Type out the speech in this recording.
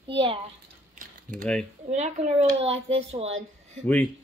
Yeah. Okay. We're not going to really like this one. We